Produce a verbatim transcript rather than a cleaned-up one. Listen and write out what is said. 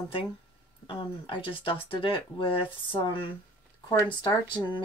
Something. Um, I just dusted it with some cornstarch and